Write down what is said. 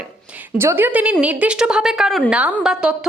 যদিও তিনি নির্দিষ্টভাবে কারো নাম বা তথ্য।